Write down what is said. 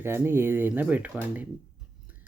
కానీ ఏదైనా పెట్టుకోండి.